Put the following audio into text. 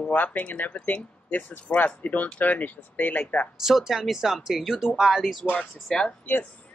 Wrapping and everything. This is brass. It don't tarnish. It stay like that. So tell me something. You do all these works yourself? Yes.